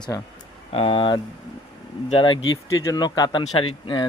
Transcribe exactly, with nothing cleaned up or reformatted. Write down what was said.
আচ্ছা, যারা গিফটের জন্য কাতান শাড়ি।